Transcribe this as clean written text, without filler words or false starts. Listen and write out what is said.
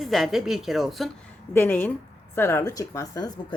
Sizler de bir kere olsun deneyin. Zararlı çıkmazsınız bu.